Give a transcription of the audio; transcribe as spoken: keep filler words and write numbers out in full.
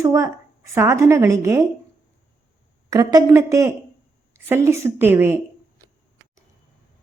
ಸಾಧನಗಳಿಗೆ ಕೃತಜ್ಞತೆ ಸಲ್ಲಿಸುತ್ತೇವೆ.